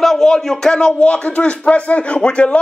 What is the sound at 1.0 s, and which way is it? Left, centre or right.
Speech, left.